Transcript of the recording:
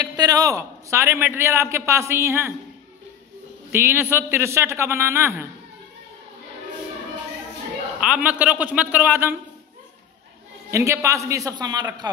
देखते रहो, सारे मटेरियल आपके पास ही हैं। 363 का बनाना है। आप मत करो, कुछ मत करो आदम, इनके पास भी सब सामान रखा।